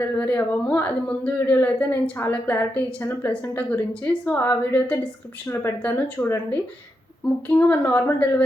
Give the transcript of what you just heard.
Delivery అవ్వము. అది ముందు వీడియోలో అయితే నేను చాలా క్లారిటీ ఇచ్చాను ప్లెసెంటా గురించి. సో ఆ వీడియో అయితే డిస్క్రిప్షన్లో పెడతాను, చూడండి. ముఖ్యంగా మన నార్మల్ డెలివరీ.